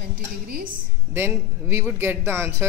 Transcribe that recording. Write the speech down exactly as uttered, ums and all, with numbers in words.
twenty degrees. Then we would get the answer.